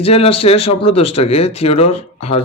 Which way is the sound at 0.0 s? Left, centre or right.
Centre.